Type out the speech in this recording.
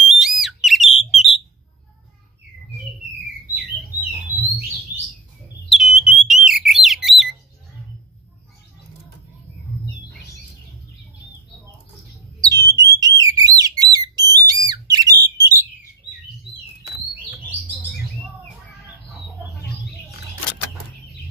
(no speech)